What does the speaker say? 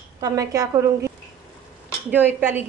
तब मैं क्या करूँगी, जो एक प्याली।